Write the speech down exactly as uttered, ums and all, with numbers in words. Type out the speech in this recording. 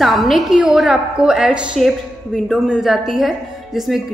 सामने की ओर आपको L shaped window मिल जाती है जिसमें।